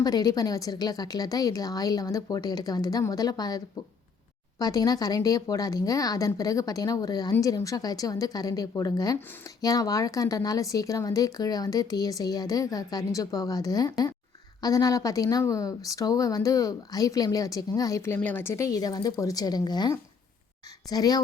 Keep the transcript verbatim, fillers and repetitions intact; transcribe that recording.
நம்ம ரெடி பண்ணி வச்சுருக்கல கட்லெட்டை இதில் ஆயிலில் வந்து போட்டு எடுக்க வந்து தான். முதல்ல பா பார்த்தீங்கன்னா கரண்டியே போடாதீங்க. அதன் பிறகு பார்த்தீங்கன்னா ஒரு அஞ்சு நிமிஷம் கழித்து வந்து கரண்டியை போடுங்க. ஏன்னா வாழைக்கான்றனால சீக்கிரம் வந்து கீழே வந்து தீய செய்யாது, க கரிஞ்சு போகாது. அதனால் பார்த்தீங்கன்னா ஸ்டவ்வை வந்து ஹை ஃப்ளேம்லேயே வச்சுக்கோங்க. ஹை ஃப்ளேம்லேயே வச்சுட்டு இதை வந்து பொரிச்சிடுங்க. சரியாக.